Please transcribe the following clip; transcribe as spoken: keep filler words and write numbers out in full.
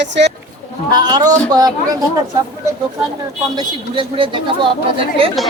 আরো পুরান ঢাকার সবগুলো দোকান কম বেশি ঘুরে ঘুরে দেখাবো আপনাদেরকে।